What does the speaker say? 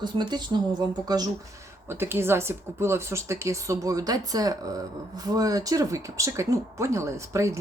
Косметичного вам покажу отакий засіб, купила все ж таки з собою. Дать це в черевики, пшикать, ну, поняли, спрей.